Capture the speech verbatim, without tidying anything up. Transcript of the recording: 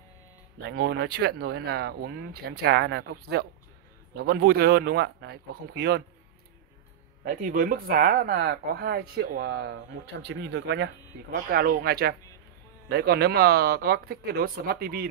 Đấy, ngồi nói chuyện rồi hay là uống chén trà hay là cốc rượu nó vẫn vui tươi hơn đúng không ạ? Đấy, có không khí hơn. Đấy thì với mức giá là có hai triệu một trăm chín mươi nghìn thôi các bác nhá. Thì các bác alo ngay cho em. Đấy, còn nếu mà các bác thích kết nối Smart ti vi.